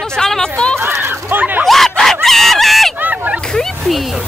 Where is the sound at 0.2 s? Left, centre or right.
Centre.